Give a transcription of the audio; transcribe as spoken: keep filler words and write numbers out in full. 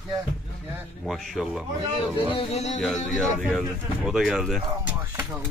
Gel, gel. Maşallah maşallah. Geliyor, geliyor, geldi geldi geldi. O da geldi. Maşallah.